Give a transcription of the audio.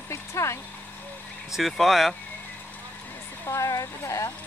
Big tank. See the fire? There's the fire over there.